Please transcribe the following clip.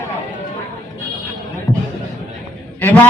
এবার।